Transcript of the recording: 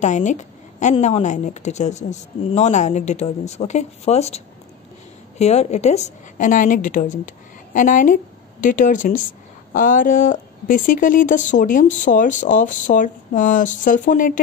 Ionic and non-ionic detergents. Non-ionic detergents. Okay, first here it is anionic detergent. Anionic detergents are basically the sodium salts of sulfonated.